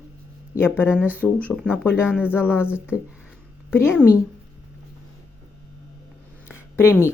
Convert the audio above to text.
Я перенесу, щоб на поля не залазити. Прямі. Прямі.